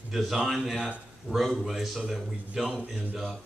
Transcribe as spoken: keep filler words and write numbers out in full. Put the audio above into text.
Design that roadway so that we don't end up.